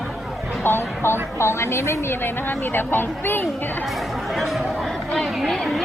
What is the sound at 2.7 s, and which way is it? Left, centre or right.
Speech, left.